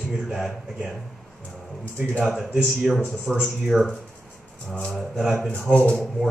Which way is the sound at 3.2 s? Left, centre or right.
Right.